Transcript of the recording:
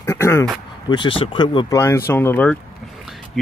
which is equipped with blind zone alert.